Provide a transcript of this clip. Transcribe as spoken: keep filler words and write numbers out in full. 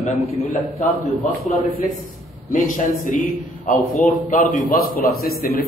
ممكن يقول لك cardiovascular reflex، mention ثلاثة أو أربعة cardiovascular system.